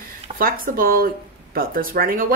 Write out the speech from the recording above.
Flexible about this running away.